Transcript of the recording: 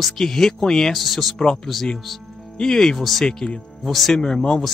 Que reconhece os seus próprios erros. E aí você, querido? Você, meu irmão, você